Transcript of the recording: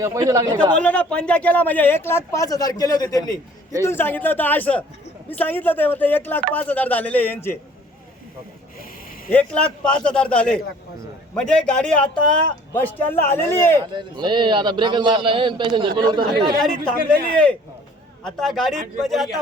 पैसे लागले का? इथं बोललो ना, पंजा केला म्हणजे 1,05,000 केले होते त्यांनी. तिथून सांगितलं होतं असं, मी सांगितलं होतं, म्हटलं 1,05,000 झालेले यांचे, 1,05,000 झाले. म्हणजे गाडी आता बस स्टँडला आलेली आहे. नाही, आता ब्रेकच मारलाय, पॅसेंजर पण उतरले. आता गाडी थांबलेली आहे. आता गाडी म्हणजे आता.